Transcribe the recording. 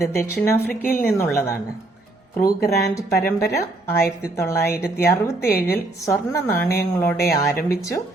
ഇത് ദക്ഷിണാഫ്രിക്കയിൽ നിന്നുള്ളതാണ്. ക്രൂഗറാൻഡ് പരമ്പര 1967 സ്വർണ്ണ നാണയങ്ങളോടെ ആരംഭിച്ചു.